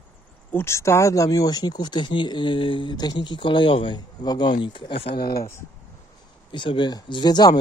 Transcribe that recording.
Uczta dla miłośników techniki kolejowej. Wagonik FLLS. I sobie zwiedzamy.